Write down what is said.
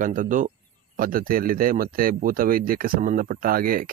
ಪದ್ಧತಿಯಲ್ಲಿದೆ. ಮತ್ತು ಭೂತವೈದ್ಯಕ್ಕೆ ಸಂಬಂಧಪಟ್ಟ ಹಾಗೆ.